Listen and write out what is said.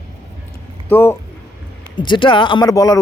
তো যেটা আমার বলার।